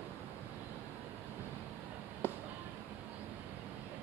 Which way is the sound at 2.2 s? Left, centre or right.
Left.